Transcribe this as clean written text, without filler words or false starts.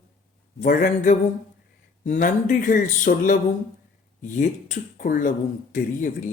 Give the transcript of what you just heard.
வழங்கவும் நன்றிகள் சொல்லவும் ஏற்றுக்கொள்ளவும் தெரியவில்லை.